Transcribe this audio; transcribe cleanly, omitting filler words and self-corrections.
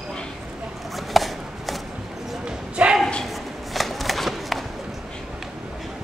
Change.